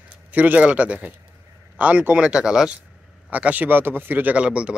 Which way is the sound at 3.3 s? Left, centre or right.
Right.